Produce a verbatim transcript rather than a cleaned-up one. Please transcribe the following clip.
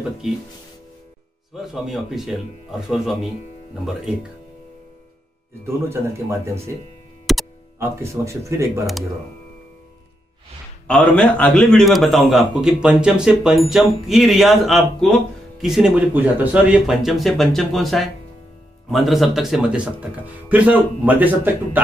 की स्वर स्वामी ऑफिशियल और स्वर स्वामी नंबर एक, इस दोनों चैनल के माध्यम से आपके समक्ष फिर एक बार हाजिर हो रहा हूं। और मैं अगले वीडियो में बताऊंगा आपको कि पंचम से पंचम की रियाज आपको किसी ने मुझे पूछा था, सर ये पंचम से पंचम कौन सा है, मंद्र सप्तक से मध्य सप्तक का, फिर सर मध्य सप्तक टू।